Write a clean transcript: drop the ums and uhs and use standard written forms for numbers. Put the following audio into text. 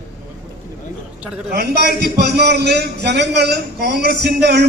2016-ല് ജനങ്ങൾ കോൺഗ്രസിന്റെ.